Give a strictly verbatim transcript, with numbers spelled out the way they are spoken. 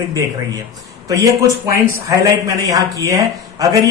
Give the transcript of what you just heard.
देख रही है। तो ये कुछ पॉइंट्स हाईलाइट मैंने यहाँ किए हैं। अगर ये।